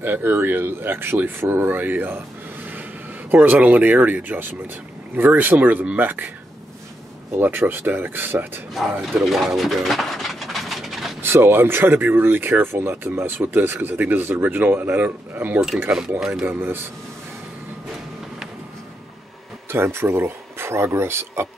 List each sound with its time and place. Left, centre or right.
0.0 s speech: right
7.3 s speech: right
8.7 s pigeon: centre
11.2 s speech: right
16.2 s speech: centre
16.4 s speech: right
19.7 s speech: right